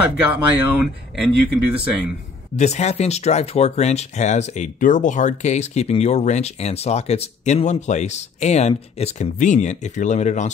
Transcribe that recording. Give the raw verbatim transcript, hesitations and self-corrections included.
I've got my own, and you can do the same. This half-inch drive torque wrench has a durable hard case, keeping your wrench and sockets in one place, and it's convenient if you're limited on